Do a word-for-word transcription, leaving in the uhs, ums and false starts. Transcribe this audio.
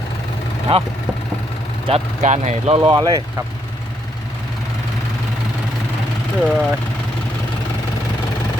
เอา จัดการให้รอๆเลยครับ เออ